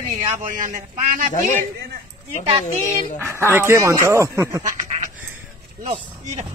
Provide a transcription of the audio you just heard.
अब यहाँनिर पाना 3, इँटा 3। ए के भन्छ हौ? ल।